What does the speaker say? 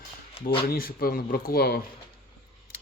Бо раніше, певно, бракувало.